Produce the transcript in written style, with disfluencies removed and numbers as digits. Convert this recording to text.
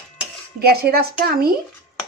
গ্যাসের আঁচটা আমি